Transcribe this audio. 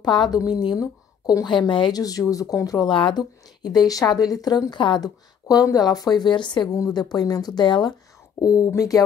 O menino com remédios de uso controlado e deixado ele trancado. Quando ela foi ver, segundo o depoimento dela, o Miguel